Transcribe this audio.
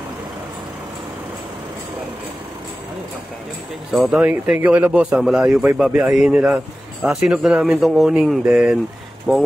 So, thank you kila boss ha. Malayo pa yung babiyahin nila. Sinop na namin tong awning, then mukhang